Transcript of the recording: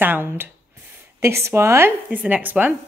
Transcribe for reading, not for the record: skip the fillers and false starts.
Sound. This one is the next one.